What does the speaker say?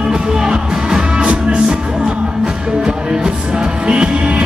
Je ne sais quoi, que valez-vous sa vie.